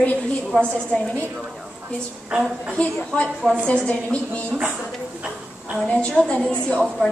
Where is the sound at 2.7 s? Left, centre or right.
Left.